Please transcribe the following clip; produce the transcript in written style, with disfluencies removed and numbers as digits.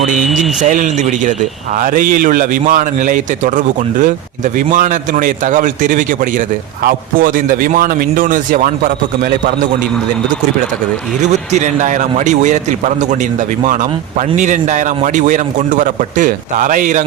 Engine செயலிழந்து விடுகிறது. அருகில் உள்ள விமான நிலையத்தை தொடர்பு கொண்டு இந்த விமானத்தினுடைய தகவல் தெரிவிக்கப்படுகிறது. அப்போது இந்த விமானம் இந்தோனேசிய வான்பரப்புக்கு மேலே பறந்து கொண்டிருந்தது என்பது குறிப்பிடத்தக்கது. 22,000 அடி உயரத்தில் பறந்து கொண்டிருந்த விமானம் 12,000 அடி உயரம் கொண்டு வரப்பட்டு தரையிறங்கும்.